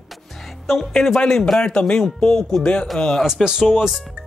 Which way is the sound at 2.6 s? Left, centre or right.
Centre.